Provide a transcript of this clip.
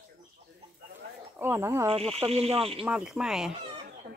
អូអាហ្នឹងស្លឹកខ្ទឹមយើងយកមកពីខ្មែរ។